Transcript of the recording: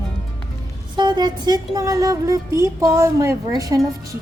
So that's it, mga lovely people, my version of chicken.